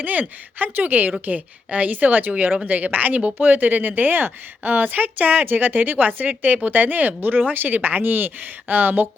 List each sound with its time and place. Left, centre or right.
0.0 s a woman's voice: right